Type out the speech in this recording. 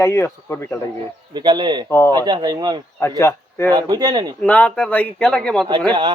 আইও, শুক্র বিকাল টাইমে। বিকালে? ও। আচ্ছা, যাইমু আমি। আচ্ছা, তে বুঝতে না নি? না, তে যাই, খেয়াল রাখিও মাতো। আচ্ছা।